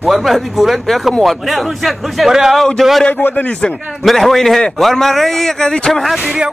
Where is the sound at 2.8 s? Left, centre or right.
Centre.